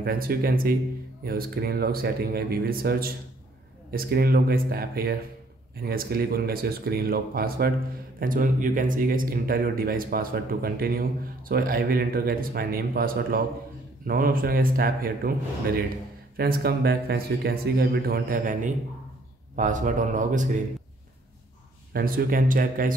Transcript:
Friends, you can see your screen lock setting guys. We will search screen lock guys, tap here and guys click on guys your screen lock password. And so you can see guys, enter your device password to continue. So I will enter guys my name password lock. No option guys, tap here to delete. Friends, come back. Friends, you can see guys we don't have any password on lock screen. Friends, you can check guys.